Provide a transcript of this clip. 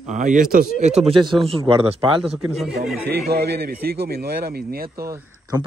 Ah, y estos muchachos son sus guardaespaldas, ¿o quiénes son? Son mis hijos, vienen mis hijos, mi nuera, mis nietos. Son.